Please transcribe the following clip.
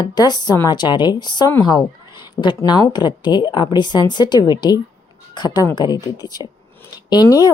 10 સમાચારે સમહાઉ ઘટનાઓ પ્રત્યે આપણી સેન્સિટિવિટી ખતમ કરી દીધી છે. એની.